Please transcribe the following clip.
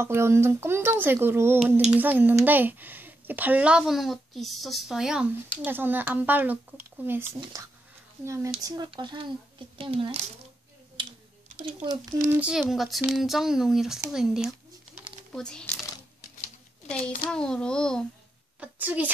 완전 검정색으로 완전 이상했는데 발라보는 것도 있었어요. 근데 저는 안 바르고 구매했습니다. 왜냐면 친구 걸 사용했기 때문에. 그리고 이 봉지에 뭔가 증정용이라 써져 있는데요. 뭐지? 네, 이상으로 맞추기.